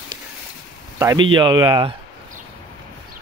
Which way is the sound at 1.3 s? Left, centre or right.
Centre.